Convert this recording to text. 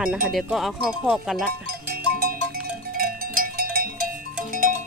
นะคะ เดี๋ยวก็เอาเข้าคอกกันละ